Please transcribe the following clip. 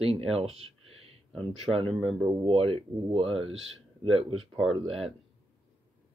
Else. I'm trying to remember what it was that was part of that.